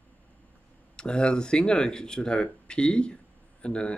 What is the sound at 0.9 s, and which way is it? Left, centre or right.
Speech, centre.